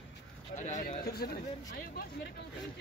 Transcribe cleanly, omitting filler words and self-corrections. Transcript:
Ada, ada. Ayo, Bos, mereka mau.